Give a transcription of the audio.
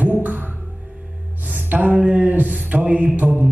Bóg stale stoi pod